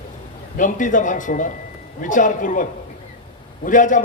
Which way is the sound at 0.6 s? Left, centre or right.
Left.